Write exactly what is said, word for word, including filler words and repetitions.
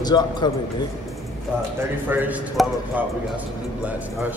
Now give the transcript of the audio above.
Drop coming, man. Uh, thirty-first, twelve o'clock, we got some new Black Star.